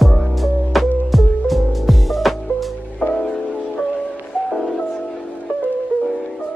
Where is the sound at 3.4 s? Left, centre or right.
Left.